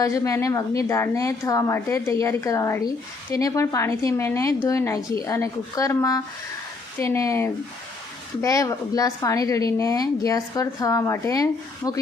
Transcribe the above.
બાજુ મેં મગની દાળને થવા માટે તૈયારી કરવા માંડી. તેને પણ પાણીથી મેં ધોઈ નાખી અને કુકરમાં તેને 2 ગ્લાસ પાણી રેડીને ગેસ પર થવા માટે મોકલી.